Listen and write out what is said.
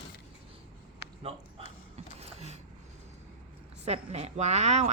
No. เสร็จแล้วว้าว